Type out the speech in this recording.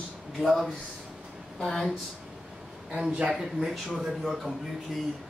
Gloves, pants and jacket, make sure that you are completely